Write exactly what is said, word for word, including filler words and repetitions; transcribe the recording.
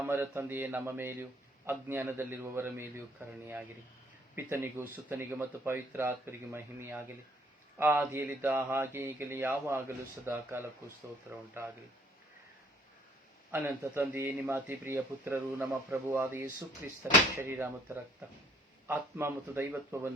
ಅಮರ ತಂದೆಯೇ, ನಮ್ಮ ಮೇಲೆಯೂ ಅಜ್ಞಾನದಲ್ಲಿರುವವರ ಮೇಲೆಯೂ ಕರುಣೆಯಾಗಿರಿ. ಪಿತನಿಗೂ ಸುತನಿಗೂ ಮತ್ತು ಪವಿತ್ರ ಆತ್ಮರಿಗೂ ಮಹಿಮೆಯಾಗಲಿ. ಆದಿಯಲ್ಲಿದ್ದ ಹಾಗೆ ಈಗಲೇ ಯಾವಾಗಲೂ ಸದಾ ಕಾಲಕ್ಕೂ ಸ್ತೋತ್ರ ಉಂಟಾಗಲಿ. ಅನಂತ ತಂದೆಯೇ, ನಿಮ್ಮ ಅತಿ ಪ್ರಿಯ ಪುತ್ರರು ನಮ್ಮ ಪ್ರಭುವಾದ ಯೇಸು ಕ್ರಿಸ್ತರ ಶರೀರ ಮತ್ತು ರಕ್ತ, ಆತ್ಮ ಮತ್ತು ದೈವತ್ವವನ್ನು.